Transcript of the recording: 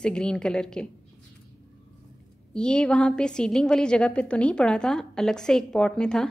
से green colour के। ये वहाँ पे सीडलिंग वाली जगह पे तो नहीं पड़ा था, अलग से एक पॉट में था।